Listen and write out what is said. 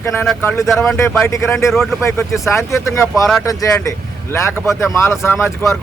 కళ్ళు తెరవండి, బయటికి రండి, రోడ్లపైకి వచ్చి శాంతియుతంగా పోరాటం చేయండి. లేకపోతే మాల సామాజిక వర్గం.